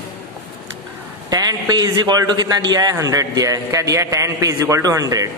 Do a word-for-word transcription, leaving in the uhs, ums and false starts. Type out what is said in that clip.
Tan P is equal to कितना दिया है, हंड्रेड दिया है। क्या दिया है, tan P is equal to hundred.